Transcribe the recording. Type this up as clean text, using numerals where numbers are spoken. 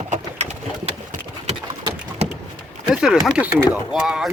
펜스를 삼켰습니다. 와.